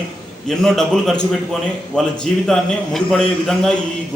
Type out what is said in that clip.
ఎన్నో డబ్బులు ఖర్చు పెట్టుకొని వాళ్ళ జీవితాన్ని ముడిపడే విధంగా ఈ.